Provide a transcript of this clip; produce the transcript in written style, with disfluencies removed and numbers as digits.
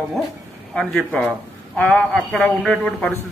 అని చెప్పా. అక్కడ ఉండేటువంటి పరిస్థితి.